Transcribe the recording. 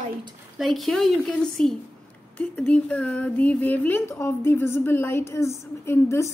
Like here you can see the wavelength of the visible light is in this